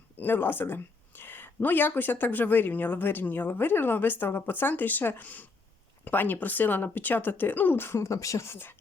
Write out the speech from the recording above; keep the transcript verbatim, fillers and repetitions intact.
Не влазили. Ну, якось я так вже вирівняла, вирівняла, вирівняла, виставила по центрі ще. Пані просила напечатати, ну, напечатати.